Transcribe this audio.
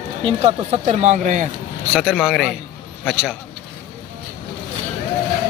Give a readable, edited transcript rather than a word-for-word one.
इनका तो 70 मांग रहे हैं। 70 मांग रहे हैं। अच्छा।